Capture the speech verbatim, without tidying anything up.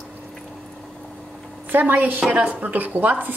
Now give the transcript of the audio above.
Це має ще раз протушкуватися.